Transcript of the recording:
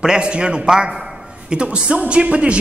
Presta dinheiro, não paga. Então, são tipos de